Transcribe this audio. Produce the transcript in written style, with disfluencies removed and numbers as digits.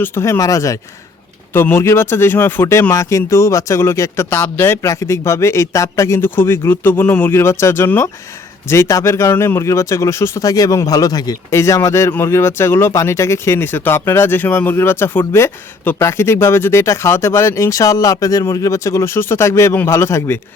অসুস্থ হয়ে মারা যায়। তো মুরগির বাচ্চা যে সময় ফুটে, মা কিন্তু বাচ্চাগুলোকে একটা তাপ দেয় প্রাকৃতিকভাবে। এই তাপটা কিন্তু খুবই গুরুত্বপূর্ণ মুরগির বাচ্চার জন্য, যেই তাপের কারণে মুরগির বাচ্চাগুলো সুস্থ থাকে এবং ভালো থাকে। এই যে আমাদের মুরগির বাচ্চাগুলো পানিটাকে খেয়ে নিছে। তো আপনারা যে সময় মুরগির বাচ্চা ফুটবে, তো প্রাকৃতিকভাবে যদি এটা খাওয়াতে পারেন, ইনশাআল্লাহ আপনাদের মুরগির বাচ্চাগুলো সুস্থ থাকবে এবং ভালো থাকবে।